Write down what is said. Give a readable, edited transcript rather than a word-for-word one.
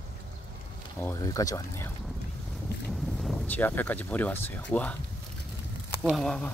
여기까지 왔네요. 제 앞에까지 벌이 왔어요. 와, 와, 와, 와.